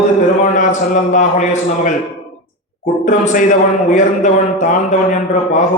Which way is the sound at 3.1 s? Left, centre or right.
Left.